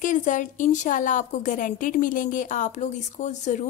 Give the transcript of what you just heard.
के रिज़ल्ट इंशाल्लाह आपको गारंटीड मिलेंगे। आप लोग इसको ज़रूर।